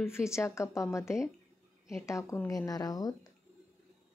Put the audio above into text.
कुल्फीच्या कपामध्ये हे टाकून घेणार आहोत.